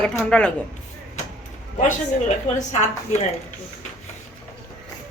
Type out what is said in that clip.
ঠান্ডা লাগে। পয়সা একেবারে সাত নিয়ে আয়।